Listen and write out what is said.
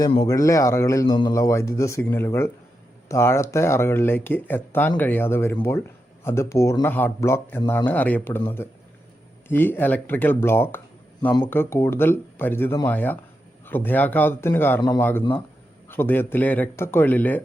മുകളിലെ അറകളിൽ നിന്നുള്ള വൈദ്യുത സിഗ്നലുകൾ താഴത്തെ അറകളിലേക്ക് എത്താൻ കഴിയാതെ വരുമ്പോൾ അത് പൂർണ്ണ ഹാർട്ട് ബ്ലോക്ക് എന്നാണ് അറിയപ്പെടുന്നത്. ഈ ഇലക്ട്രിക്കൽ ബ്ലോക്ക് നമുക്ക് കൂടുതൽ പരിചിതമായ ഹൃദയാഘാതത്തിന് കാരണമാകുന്ന ഹൃദയത്തിലെ രക്തക്കുഴലിലെ